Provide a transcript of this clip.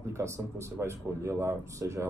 Aplicação que você vai escolher lá, seja